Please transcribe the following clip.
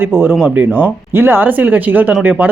வரும் அப்படின்னும், இல்ல அரசியல் கட்சிகள் தன்னுடைய படத்தை